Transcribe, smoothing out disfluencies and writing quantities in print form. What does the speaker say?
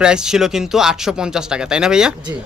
Price ছিল কিন্তু 850 টাকা, তাই না ভাইয়া? জি।